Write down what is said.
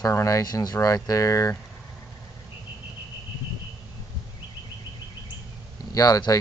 Terminations right there. You got to take